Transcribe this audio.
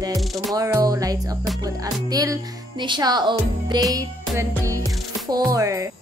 Then tomorrow, lights off na pud until ni siya og day 24.